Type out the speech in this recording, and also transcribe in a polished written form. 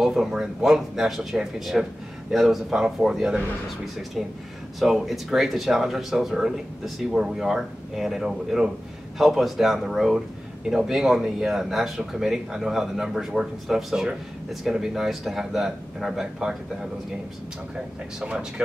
Both of them were in one national championship. The other was the Final Four. The other was the Sweet 16. So it's great to challenge ourselves early to see where we are, and it'll help us down the road. You know, being on the national committee, I know how the numbers work and stuff, so it's going to be nice to have that in our back pocket to have those games. Okay, thanks so much.